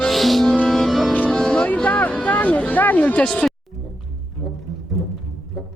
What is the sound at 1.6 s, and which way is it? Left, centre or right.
Speech, left.